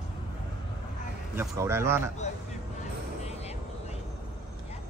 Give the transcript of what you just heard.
Nhập khẩu Đài Loan ạ.